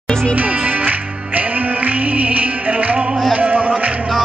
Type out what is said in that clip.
And me alone.